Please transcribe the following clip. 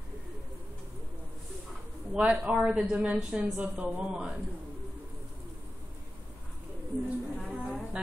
What are the dimensions of the lawn? 9 by 5.